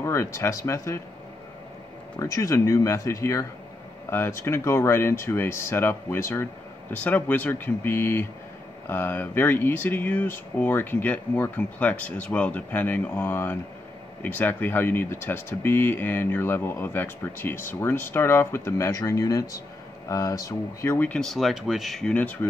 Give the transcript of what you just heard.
Over a test method. We're going to choose a new method here. It's going to go right into a setup wizard. The setup wizard can be very easy to use, or it can get more complex as well, depending on exactly how you need the test to be and your level of expertise. So we're going to start off with the measuring units. So here we can select which units we